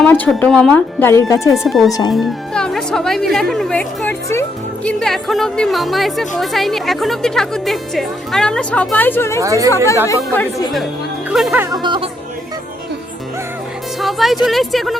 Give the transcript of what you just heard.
আমার ছোট্ট মামা গাড়ির কাছে এসে পৌঁছায়নি। তো আমরা সবাই মিলে এখন ওয়েট করছি, কিন্তু এখন অবধি মামা এসে পৌঁছায়নি। এখন অবধি ঠাকুর দেখছে, আর আমরা সবাই চলে এসেছি, সবাই ওয়েট করছি। সবাই চলে এসেছে, এখনো।